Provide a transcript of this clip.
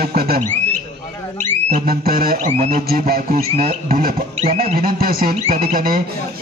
कदम, तदनंतर मनोजजी बाळकृष्ण धुलप यांना विनंती असेल त्या ठिकाणी.